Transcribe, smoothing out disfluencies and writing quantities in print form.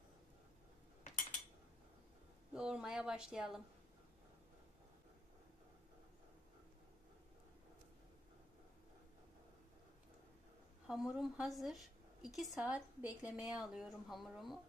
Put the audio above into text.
Yoğurmaya başlayalım. Hamurum hazır. 2 saat beklemeye alıyorum hamurumu.